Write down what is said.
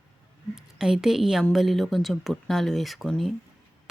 అయితే ఈ అంబలిలో కొంచెం పుట్నాలు వేసుకొని.